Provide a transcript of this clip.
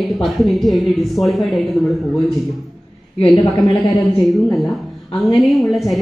10 minute കഴിഞ്ഞ് disqualified ആയിട്ട് നമ്മൾ പോവുകയും ചെയ്യും. അയ്യോ, എന്റെ പക്കമേളക്കാരത് ചെയ്തു എന്നല്ല, അങ്ങനെയുമുള്ള.